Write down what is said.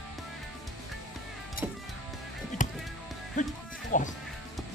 哇！